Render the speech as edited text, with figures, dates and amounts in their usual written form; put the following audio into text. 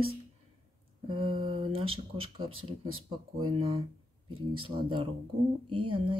Наша кошка абсолютно спокойно перенесла дорогу, и она